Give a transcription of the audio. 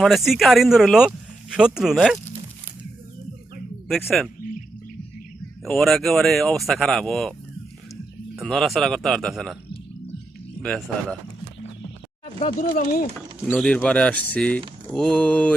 মানে শিকার ইন্দুর হলো শত্রু না, দেখছেন ওর একেবারে অবস্থা খারাপ, ও নড়াচড়া করতে পারতেছে না বেচারা। নদীর পাড়ে আসছি, ও।